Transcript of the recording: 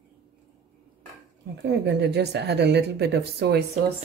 Okay, we're going to just add a little bit of soy sauce.